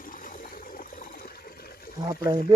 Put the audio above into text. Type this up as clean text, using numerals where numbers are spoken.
આપણે અહીં.